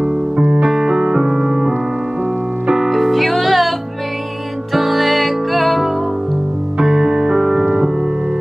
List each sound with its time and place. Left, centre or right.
0.0 s music: right
0.6 s music: centre
2.7 s music: centre
4.7 s music: centre
6.8 s music: centre